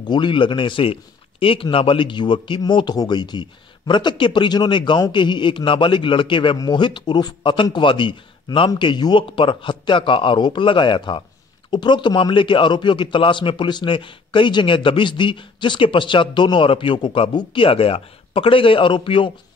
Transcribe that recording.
गोली लगने से एक नाबालिग युवक की मौत हो गई थी। मृतक के परिजनों ने गांव के ही एक नाबालिग लड़के व मोहित उर्फ आतंकवादी नाम के युवक पर हत्या का आरोप लगाया था। उपरोक्त मामले के आरोपियों की तलाश में पुलिस ने कई जगह दबिश दी, जिसके पश्चात दोनों आरोपियों को काबू किया गया। पकड़े गए आरोपियों।